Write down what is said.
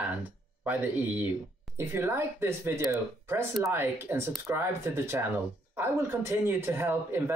Banned by the EU. If you liked this video, press like and subscribe to the channel. I will continue to help invest.